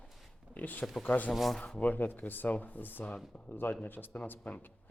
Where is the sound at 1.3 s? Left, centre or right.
Centre.